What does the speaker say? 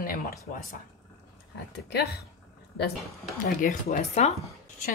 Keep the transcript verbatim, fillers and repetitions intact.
مرت واسع هاتكخ داس داقيخ واسع.